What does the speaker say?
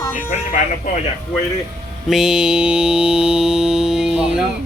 เห็นพยาบาลแล้วพ่ออยากคุยเลย มี บอกแล้ว